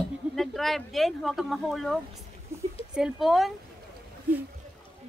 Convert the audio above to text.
Nag-drive din, huwag kang mahulog. Cellphone.